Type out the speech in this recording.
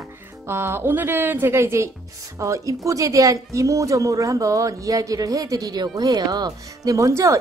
오늘은 제가 이제 잎꽂이에 대한 이모저모를 한번 이야기를 해드리려고 해요. 근데 먼저